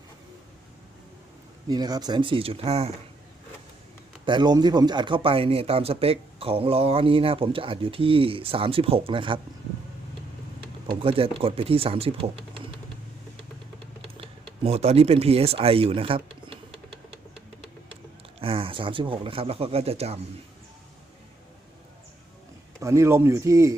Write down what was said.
นี่นะครับ 34.5 แต่ลมที่ผมจะอัดเข้าไปเนี่ยตามสเปคของล้อนี้นะผมจะอัดอยู่ที่ 36 นะครับ ผมก็จะกดไปที่ 36 โหมดตอนนี้เป็น PSI อยู่นะครับ 36 นะครับ แล้วก็จะจำ ตอนนี้ลมอยู่ที่